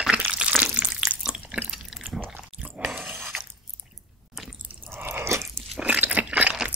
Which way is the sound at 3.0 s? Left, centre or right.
Right.